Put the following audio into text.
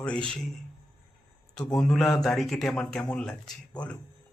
এসে। তো বন্ধুরা, দাড়ি কেটে আমার কেমন লাগছে বলো?